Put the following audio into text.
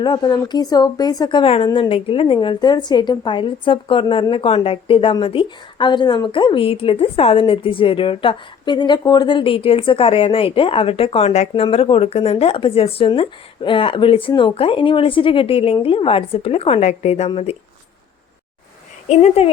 അപ്പോൾ നമുക്ക് ഈ സോപ്പ് ബേസ് ഒക്കെ വേണമെന്നുണ്ടെങ്കിൽ നിങ്ങൾ തീർച്ചയായിട്ടും പൈലറ്റ് സോപ്പ് കോർണറിനെ കോൺടാക്ട് ചെയ്താൽ മതി. അവർ നമുക്ക് വീട്ടിലിത് സാധനം എത്തിച്ചു തരും കേട്ടോ. അപ്പോൾ ഇതിന്റെ കൂടുതൽ ഡീറ്റെയിൽസ് ഒക്കെ അറിയാനായിട്ട് അവരുടെ കോൺടാക്ട് നമ്പർ കൊടുക്കുന്നുണ്ട്. അപ്പോൾ ജസ്റ്റ് ഒന്ന് വിളിച്ച് നോക്കുക. ഇനി വിളിച്ചിട്ട് കിട്ടിയില്ലെങ്കിൽ വാട്സപ്പിൽ കോൺടാക്ട് ചെയ്താൽ മതി. ഇന്നത്തെ